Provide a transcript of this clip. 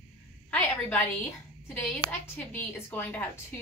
Hi everybody. Today's activity is going to have two